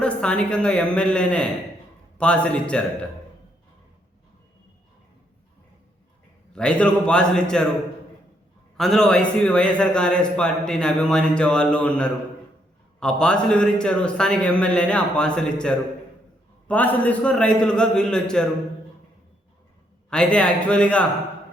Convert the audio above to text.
స్థానికంగా ఎమ్మెల్యేనే పాసులు ఇచ్చారట. రైతులకు పాసులు ఇచ్చారు. అందులో వైఎస్ఆర్ కాంగ్రెస్ పార్టీని అభిమానించే వాళ్ళు ఉన్నారు. ఆ పాసులు ఎవరిచ్చారు? స్థానిక ఎమ్మెల్యేనే ఆ పాసులు ఇచ్చారు. పాసులు తీసుకొని రైతులుగా వీళ్ళు వచ్చారు. అయితే యాక్చువల్గా